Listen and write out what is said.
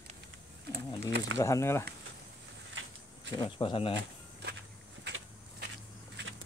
Di sebelah sana lah. Sebelah sana.